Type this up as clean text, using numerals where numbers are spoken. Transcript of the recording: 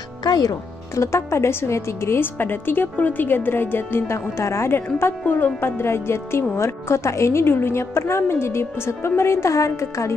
Kairo terletak pada Sungai Tigris pada 33 derajat lintang utara dan 44 derajat timur. Kota ini dulunya pernah menjadi pusat pemerintahan.